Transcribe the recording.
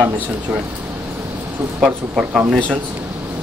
Combination చూడండి, super super combinations.